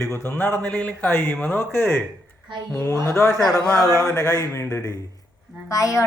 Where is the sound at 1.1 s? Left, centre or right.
Left.